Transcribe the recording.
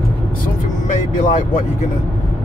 Something maybe like what you're gonna